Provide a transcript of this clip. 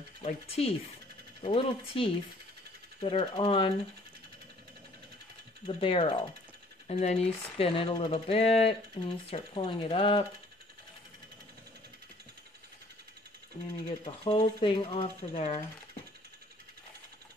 Like teeth, the little teeth that are on the barrel. And then you spin it a little bit and you start pulling it up. And you get the whole thing off of there.